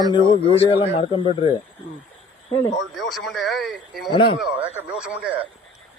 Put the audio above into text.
ನೀವು ವಿಡಿಯೋ ಎಲ್ಲ ಮಾಡ್ಕೊಂಬೇಡ್ರಿ. ಹೇಳಿ. ಅವಳು ಬೇವರ್ಸಿ ಮುಂಡೆ, ಏಯ್, ನಿಮ್ಮ ಅಣ್ಣ. ಯಾಕೆ ಬೇವರ್ಸಿ ಮುಂಡೆ?